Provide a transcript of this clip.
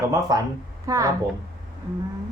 ก็มาฝัน ค่ะ ครับผม อืม